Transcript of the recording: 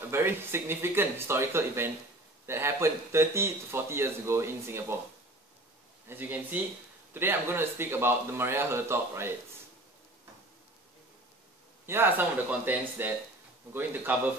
A very significant historical event that happened 30 to 40 years ago in Singapore. As you can see, today I'm going to speak about the Maria Hertogh riots. Here are some of the contents that I'm going to cover.